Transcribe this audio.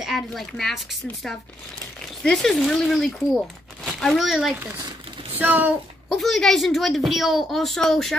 Added like masks and stuff. This is really, really cool. I really like this. So hopefully you guys enjoyed the video. Also, shout